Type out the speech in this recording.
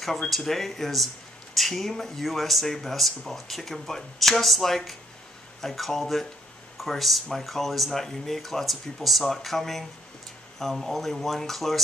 Cover today is Team USA basketball, kicking butt, just like I called it. Of course, my call is not unique. Lots of people saw it coming. Only one close.